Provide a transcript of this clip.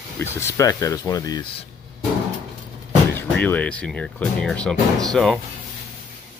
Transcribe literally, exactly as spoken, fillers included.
We suspect that is one of these, these relays in here clicking or something. So